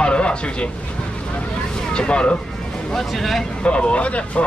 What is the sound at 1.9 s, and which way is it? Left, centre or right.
Speech, left.